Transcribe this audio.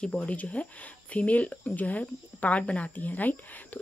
की बॉडी जो है फीमेल जो है पार्ट बनाती है, राइट। तो।